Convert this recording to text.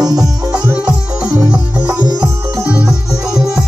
(no speech)